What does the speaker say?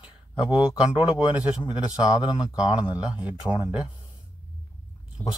അപ്പോൾ കൺട്രോൾ പോയതിന് ശേഷം ഇതിന്റെ സാധനമൊന്നും കാണുന്നില്ല ഈ ഡ്രോണിന്റെ. അപ്പോൾ.